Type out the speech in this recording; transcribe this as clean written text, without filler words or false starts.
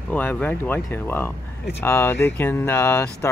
Oh, I have white hair, wow. They can start.